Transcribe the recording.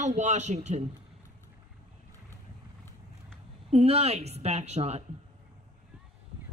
Washington. Nice back shot.